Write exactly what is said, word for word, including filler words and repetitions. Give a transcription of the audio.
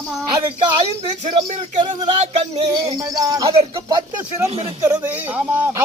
அதுக்கு ஐந்து சிரம் இருக்கிறதுடா கண்ணே. அதற்கு பத்து சிரம் இருக்கிறது. ஆமாம்.